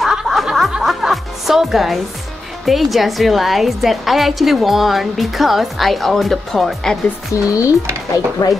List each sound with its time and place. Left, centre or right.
0.0 s music: centre
2.6 s a woman's voice: centre
7.3 s speech: left
8.4 s speech: left